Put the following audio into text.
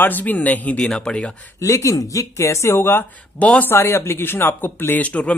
भी नहीं देना पड़ेगा। लेकिन ये कैसे होगा? बहुत सारे एप्लीकेशन आपको प्ले स्टोर पर